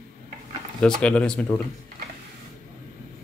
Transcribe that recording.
10 colour है इसमें total.